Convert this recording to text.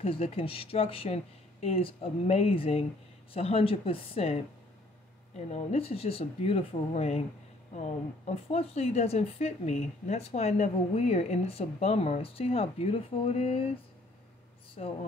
Because the construction is amazing. It's 100%. And this is just a beautiful ring. Unfortunately, it doesn't fit me. And that's why I never wear it. And it's a bummer. See how beautiful it is? So,